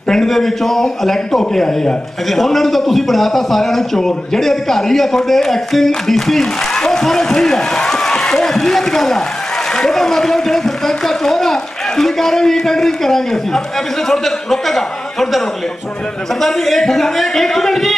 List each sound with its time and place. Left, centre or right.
0.1 s a man's voice: centre